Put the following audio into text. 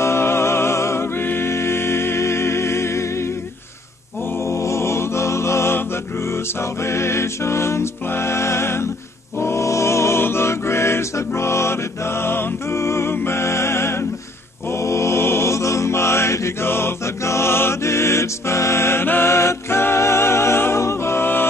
Oh, the love that drew salvation's plan. Oh, the grace that brought it down to man. Oh, the mighty gulf that God did span at Calvary.